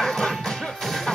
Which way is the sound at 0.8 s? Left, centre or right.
Centre.